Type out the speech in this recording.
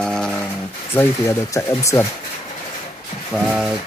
Dây thì được chạy âm sườn. Và.